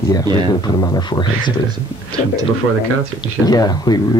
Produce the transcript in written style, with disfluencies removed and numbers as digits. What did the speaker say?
Yeah, we're going to put them on our foreheads. Before the concert, you should. Yeah, we